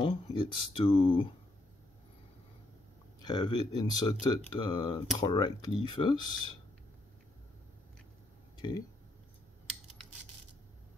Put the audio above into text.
It's to have it inserted correctly first. Okay.